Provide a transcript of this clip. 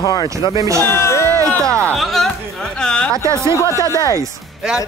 Hornet, na BMX. Eita! Até 5 ou até 10? É.